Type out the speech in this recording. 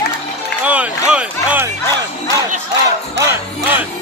Hai, hai, hai, hai, hai, hai, hai.